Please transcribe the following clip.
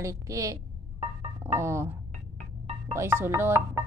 Liki. Oh. Way sulod.